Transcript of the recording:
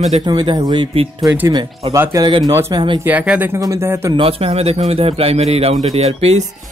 हमें देखने को मिलता है Huawei P20 में। और बात करें अगर नॉच में हमें क्या क्या देखने को मिलता है, तो नॉच में हमें देखने को मिलता है primary rounded year piece.